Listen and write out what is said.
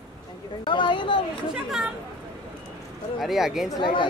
अरे against light.